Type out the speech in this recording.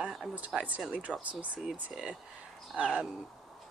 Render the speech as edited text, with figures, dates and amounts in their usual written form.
I must have accidentally dropped some seeds here.